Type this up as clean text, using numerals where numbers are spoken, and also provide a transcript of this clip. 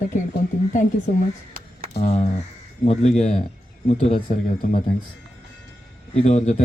ಕೇಳ್ಕೊತೀನಿ. Thank you so much. ಮೊದಲಿಗೆ ಮುತ್ತುರಾಜ್ ಸರ್ಗೆ ತುಂಬ thanks. ಇದು ಅವ್ರ ಜೊತೆ.